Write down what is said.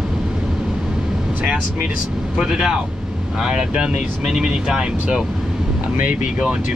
It's asked me to put it out. All right, I've done these many, many times, so I may be going too